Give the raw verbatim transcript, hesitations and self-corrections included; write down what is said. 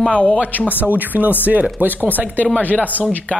Uma ótima saúde financeira, pois consegue ter uma geração de caixa.